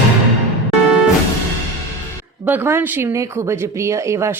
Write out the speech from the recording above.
ભગવાન શિવને ખૂબ જ પ્રિય એવા.